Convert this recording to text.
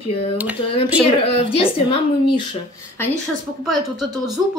Вот, например, в детстве мамы Миши. Они сейчас покупают вот эту вот зупу.